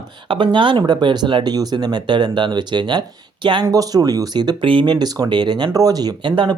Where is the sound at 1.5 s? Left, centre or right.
Right.